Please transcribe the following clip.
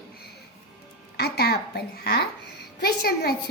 आता आपण हा क्वेश्चन वाचू.